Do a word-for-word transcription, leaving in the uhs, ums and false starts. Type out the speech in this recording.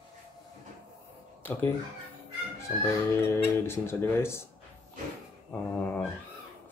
Oke, sampai di sini saja guys. Uh,